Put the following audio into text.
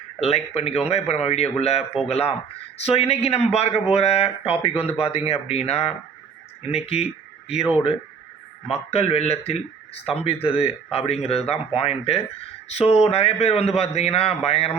Like பண்ணிக்கோங்க. இப்போ நம்ம வீடியோக்குள்ளே போகலாம். ஸோ இன்றைக்கி நம்ம பார்க்க போகிற டாபிக் வந்து பார்த்தீங்க அப்படின்னா, இன்றைக்கி ஈரோடு மக்கள் வெள்ளத்தில் ஸ்தம்பித்தது அப்படிங்கிறது தான் பாயிண்ட்டு. ஸோ நிறைய பேர் வந்து பார்த்தீங்கன்னா பயங்கரமாக.